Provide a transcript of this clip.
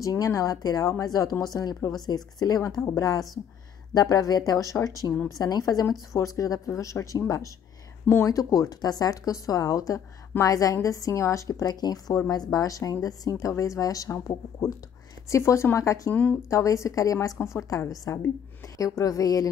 Na lateral, mas ó, tô mostrando ele pra vocês que se levantar o braço, dá pra ver até o shortinho, não precisa nem fazer muito esforço que já dá pra ver o shortinho embaixo. Muito curto, tá certo que eu sou alta, mas ainda assim eu acho que pra quem for mais baixa, ainda assim, talvez vai achar um pouco curto. Se fosse um macaquinho, talvez ficaria mais confortável, sabe? Eu provei ele.